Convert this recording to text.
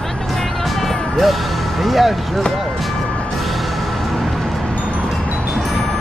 Underwear in your bag? Yep. And he has your wallet.